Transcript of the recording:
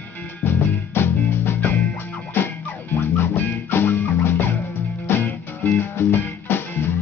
(no speech)